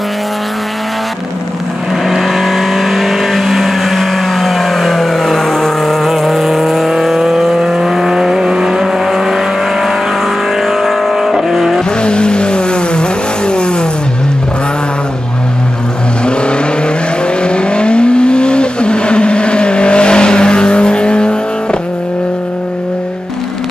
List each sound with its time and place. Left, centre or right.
2.0 s vehicle: centre
12.0 s vehicle: left
16.3 s vehicle: left